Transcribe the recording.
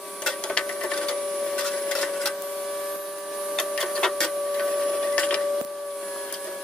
(no speech)